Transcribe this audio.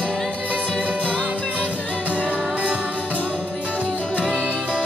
Feathers you fall from the ground when you